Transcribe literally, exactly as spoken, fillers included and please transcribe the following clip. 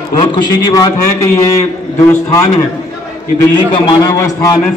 बहुत खुशी की बात है कि ये जो स्थान है, ये दिल्ली का माना हुआ स्थान है।